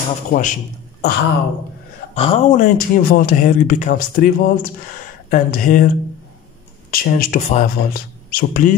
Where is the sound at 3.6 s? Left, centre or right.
Left.